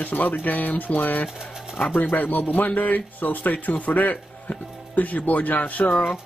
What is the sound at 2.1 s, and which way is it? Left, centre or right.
A man's voice, left.